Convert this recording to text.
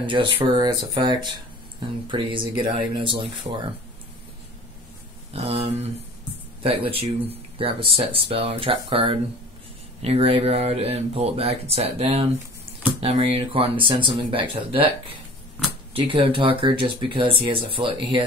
Just for its effect, and pretty easy to get out even though it's link 4. Effect lets you grab a set spell or trap card in your graveyard and pull it back and set it down. Knightmare Unicorn to send something back to the deck. Decode Talker just because he has